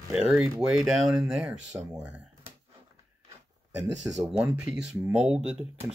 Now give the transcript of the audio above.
Buried way down in there somewhere. And this is a one-piece molded.